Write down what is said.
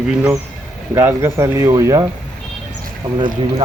বিভিন্ন গাছগাছালি হইয়া আপনার বিভিন্ন।